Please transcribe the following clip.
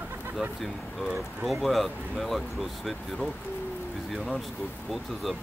Zatim proboja tunela kroz Sveti Rok, vizionarskog poteza.